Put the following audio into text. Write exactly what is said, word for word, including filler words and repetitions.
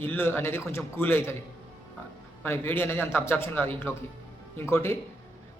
ఇల్లు అనేది కొంచెం కూల్ అవుతుంది. మన వేడి అనేది అంత అబ్జార్ప్షన్ కాదు ఇంట్లోకి. ఇంకోటి.